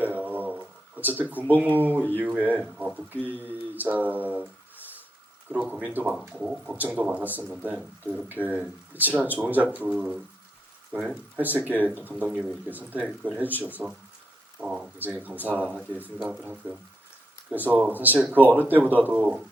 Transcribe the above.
어쨌든 군복무 이후에 복귀작으로 고민도 많고 걱정도 많았었는데 또 이렇게 해치라는 좋은 작품을 할 수 있게 또 감독님이 이렇게 선택을 해주셔서 굉장히 감사하게 생각을 하고요. 그래서 사실 그 어느 때보다도.